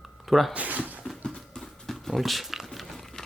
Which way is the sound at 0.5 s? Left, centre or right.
Right.